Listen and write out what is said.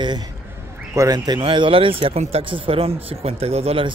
49 dólares, ya con taxes fueron 52 dólares.